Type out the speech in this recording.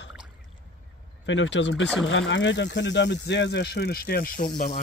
Wenn ihr euch da so ein bisschen ranangelt, dann könnt ihr damit sehr, sehr schöne Sternschnuppen beim